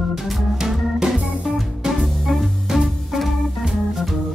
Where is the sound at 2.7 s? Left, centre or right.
Right.